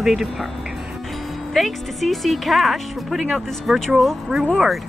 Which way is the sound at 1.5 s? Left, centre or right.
Centre.